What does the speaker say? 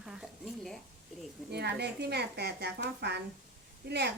นี่แหละเลข นี่ล่ะเลขที่แม่แปลจากความฝัน ที่แรก